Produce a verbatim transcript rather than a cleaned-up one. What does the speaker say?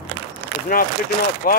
It's not picking up cloud.